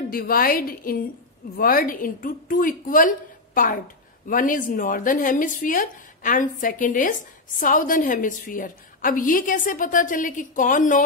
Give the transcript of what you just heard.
Divide in world into two equal part. One is northern hemisphere and second is southern hemisphere. अब ये कैसे पता चले कि कौन